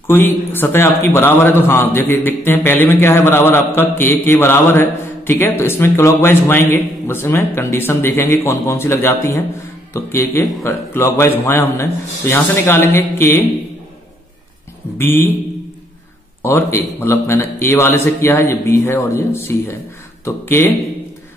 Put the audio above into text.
कोई सतह आपकी बराबर है तो हाँ देखिए देखते हैं पहले में क्या है बराबर आपका के बराबर है, ठीक है। तो इसमें क्लॉकवाइज घुमाएंगे, बस इसमें कंडीशन देखेंगे कौन कौन सी लग जाती है। तो के क्लॉकवाइज घुमाया हमने, तो यहां से निकालेंगे के बी और ए, मतलब मैंने ए वाले से किया है, ये बी है और ये सी है। तो के।